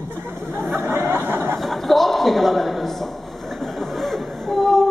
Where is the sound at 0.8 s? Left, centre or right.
Right.